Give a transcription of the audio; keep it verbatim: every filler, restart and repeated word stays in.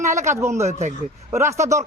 নাহলে কাজ বন্ধ হয়ে থাকবে। রাস্তা দরকার।